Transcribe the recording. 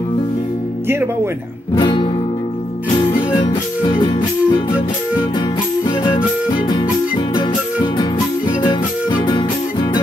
Hierbabuena.